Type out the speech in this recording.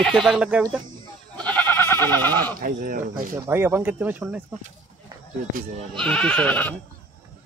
कितने तक लग गए अभी तक? 28,000। भाई अपन कितने में छोड़ना इसको? 33,000। 33,000 में।